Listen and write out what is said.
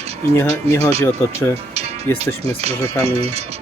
I nie chodzi o to, czy jesteśmy strażakami.